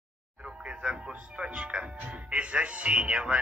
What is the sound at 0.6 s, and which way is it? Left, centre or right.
Speech, right.